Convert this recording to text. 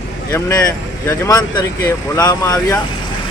એમને યજમાન તરીકે બોલાવવામાં આવ્યા.